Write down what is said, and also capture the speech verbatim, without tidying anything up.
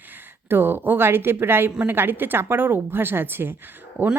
তো ও গাড়িতে প্রায় মানে গাড়িতে চাপার ওর অভ্যাস আছে। ও না।